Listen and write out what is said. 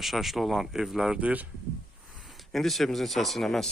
Yaşayışlı olan evlərdir. İndi isə evimizin içərisi ilə mən.